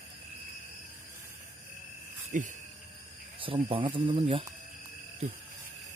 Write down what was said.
Ih, serem banget teman-teman ya. Tuh.